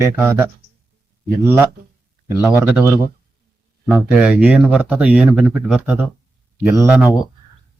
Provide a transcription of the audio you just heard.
ಬೇಕಾದ ಎಲ್ಲ ಎಲ್ಲ ವರ್ಗದವರಿಗೂ ನಾವು ಏನು ಬರ್ತದೋ, ಏನು ಬೆನಿಫಿಟ್ ಬರ್ತದೋ ಎಲ್ಲ ನಾವು.